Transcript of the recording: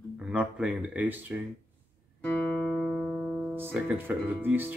I'm not playing the A string. Second fret of the D string.